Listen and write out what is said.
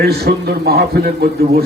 এই সুন্দর মাহফিলের মধ্যে।